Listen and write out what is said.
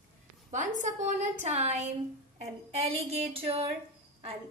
Once upon a time, an alligator, an